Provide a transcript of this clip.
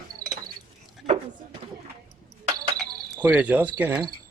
Koyacağız gene.